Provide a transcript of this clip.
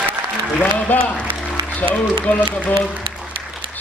תודה רבה, שאול, כל הכבוד.